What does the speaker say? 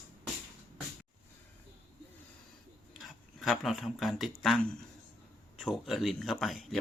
ครับเราทำการติดตั้ง โช้ค Öhlins เข้าไปเรียบ